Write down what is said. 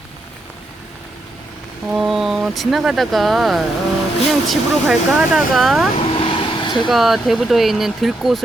지나가다가 그냥 집으로 갈까 하다가 제가 대부도에 있는 들꽃을